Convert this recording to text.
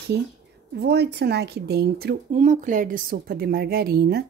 Vou adicionar aqui dentro uma colher de sopa de margarina.